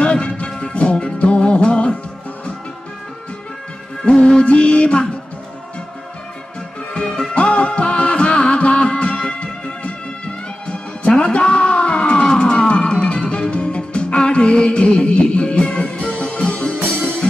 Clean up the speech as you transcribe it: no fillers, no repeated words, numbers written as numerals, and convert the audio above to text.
홍도 우지마 오빠가 잘한다. 아니.